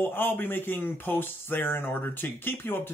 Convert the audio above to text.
I'll be making posts there in order to keep you up to